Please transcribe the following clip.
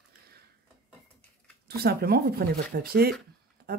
Tout simplement, vous prenez votre papier, hop,